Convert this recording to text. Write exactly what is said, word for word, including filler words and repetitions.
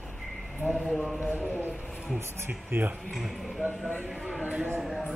Coast City.